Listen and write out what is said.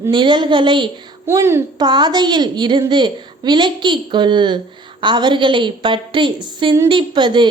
நிழல்களை உன் பாதையில் இருந்து விலக்கிக்கொள். அவர்களை பற்றி சிந்திப்பது.